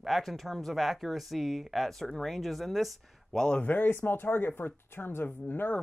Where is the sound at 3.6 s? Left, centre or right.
Left.